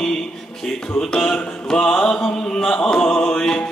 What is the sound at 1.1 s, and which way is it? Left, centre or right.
Mantra, centre.